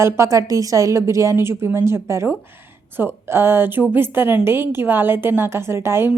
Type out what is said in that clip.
తలపాకట్టి స్టైల్లో బిర్యానీ చూపిమని చెప్పారు. సో చూపిస్తానండి. ఇంక ఇవాళైతే నాకు అసలు టైం.